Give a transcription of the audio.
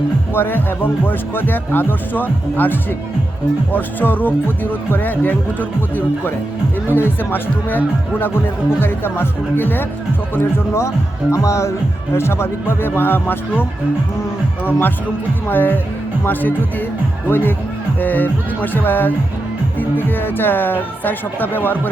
করে এবং বয়স্কদের আদর্শ আর্শিক অর্শ রোগ প্রতিরোধ করে, ডেঙ্গু জ্বর প্রতিরোধ করে। এমনি হয়েছে মাশরুমের গুণাগুণের উপকারিতা। মাশরুম খেলে সকলের জন্য আমার স্বাভাবিকভাবে মাশরুম প্রতি মাসে যদি দৈনিক প্রতি মাসে বা 3 থেকে 4 সপ্তাহ ব্যবহার করে।